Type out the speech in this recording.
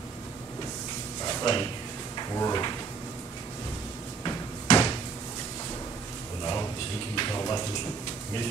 I think, where, well, no, he keeps talking about this.